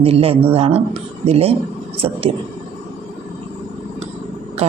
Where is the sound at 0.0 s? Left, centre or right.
Right.